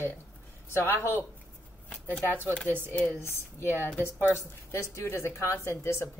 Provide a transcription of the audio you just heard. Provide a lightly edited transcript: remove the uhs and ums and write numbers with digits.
So I hope that that's what this is. Yeah, this person, this dude is a constant disappointment.